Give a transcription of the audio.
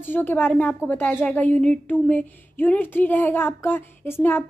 चीज़ों के बारे में आपको बताया जाएगा यूनिट 2 में। यूनिट 3 रहेगा आपका, इसमें आप।